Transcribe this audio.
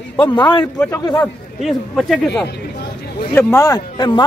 वो माँ बच्चों के साथ, इस बच्चे के साथ, ये माँ।